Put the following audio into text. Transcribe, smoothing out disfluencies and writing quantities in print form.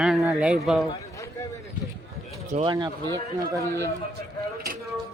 ધાણાના live ભાવ જોવાના પ્રયત્ન કરીએ.